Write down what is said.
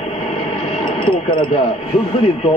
Sol kanada hızlı bir top.